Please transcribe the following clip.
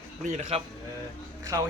นี่นะครับ ข้าว